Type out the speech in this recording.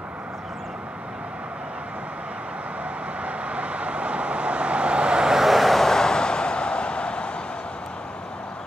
(no speech)